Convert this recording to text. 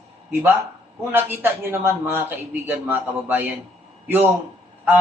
Di ba? Kung nakita niyo naman, mga kaibigan, mga kababayan, yung